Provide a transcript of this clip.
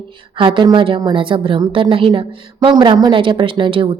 हा तर माझ्या मनाचा भ्रम तर नाही ना? मग ब्राह्मणाच्या प्रश्नाचे.